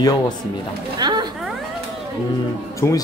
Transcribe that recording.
귀여웠습니다. 좋은.